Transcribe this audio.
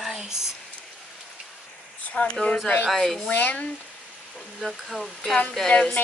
Ice. Thunder Those are ice. Wind. Look how big that is.